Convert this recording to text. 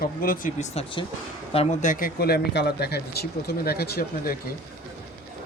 সবগুলো three piece থাকছে, তার মধ্যে এক এক করে আমি কালার দেখাই দিচ্ছি। প্রথমে দেখাচ্ছি আপনাদেরকে।